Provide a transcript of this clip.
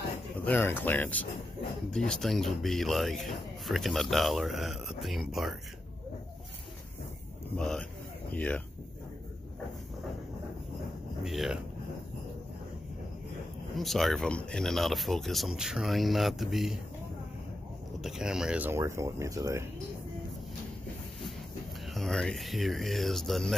But they're on clearance. These things would be like freaking $1 at a theme park. But yeah. Yeah. I'm sorry if I'm in and out of focus. I'm trying not to be, but the camera isn't working with me today. All right, here is the next.